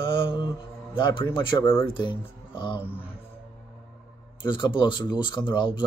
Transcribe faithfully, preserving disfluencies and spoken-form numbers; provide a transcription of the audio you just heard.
Uh, yeah, I pretty much have everything. Um, there's a couple of Sardul Sikander albums.